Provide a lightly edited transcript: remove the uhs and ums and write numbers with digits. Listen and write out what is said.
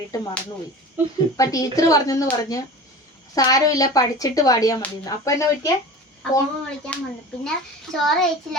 മറന്നുപോയി. അപ്പൊ ടീച്ചർ പറഞ്ഞെന്ന് പറഞ്ഞ് സാരമില്ല, പഠിച്ചിട്ട് പാടിയാ മതി. അപ്പൊ എന്നാ പറ്റിയ? അപ്പൊ വിളിക്കാൻ വന്നു. പിന്നെ ചോറ് കഴിച്ചില്ല.